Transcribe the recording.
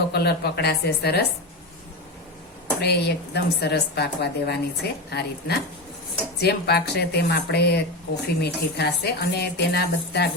Colour પકડાશે સરસ. આપણે એકદમ સરસ પાકવા દેવાની છે આ રીતના. જેમ પાકશે તેમ આપણે કોફી મીઠી થશે અને તેના બધા.